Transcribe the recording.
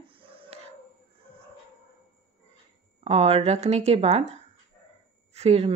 और रखने के बाद फिर।